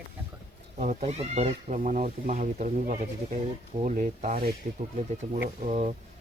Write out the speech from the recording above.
प्रयत्न करू. ताई, पण बऱ्याच प्रमाणावरती महावितरण विभागाचे जे काही पोल आहे, तार आहेत, ते तुटले, त्याच्यामुळं.